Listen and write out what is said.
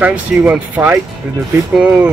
Sometimes you want fight with the people.